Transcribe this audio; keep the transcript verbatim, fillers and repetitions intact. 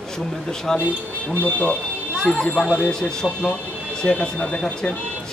সমৃদ্ধশালী উন্নতশীল যে বাংলাদেশের স্বপ্ন শেখ হাসিনা দেখাচ্ছেন।